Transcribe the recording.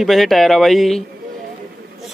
پیسے ٹائر آ بائی۔